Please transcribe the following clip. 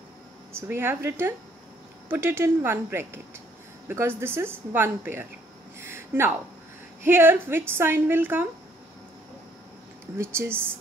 So we have written, put it in one bracket because this is one pair. Now here which sign will come? Which is